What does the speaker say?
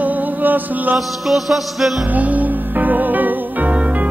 Todas las cosas del mundo.